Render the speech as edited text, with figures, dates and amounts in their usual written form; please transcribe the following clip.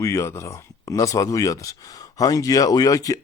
Uyadır ha. Nasb uyadır. Hangi ya? Uya ki.